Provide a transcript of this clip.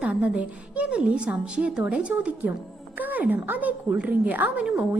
തന്നത് എന്ന് ലീ സംശയത്തോടെ ചോദിക്കും. കാരണം അതേ കൂൾ ഡ്രിങ്ക് അവനും.